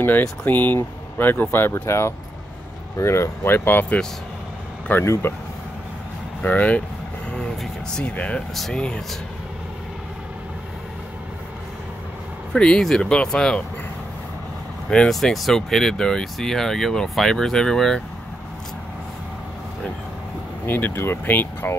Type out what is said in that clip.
Nice clean microfiber towel. We're gonna wipe off this carnauba. All right, I don't know if you can see that. See, it's pretty easy to buff out. Man, this thing's so pitted though. You see how I get little fibers everywhere? I need to do a paint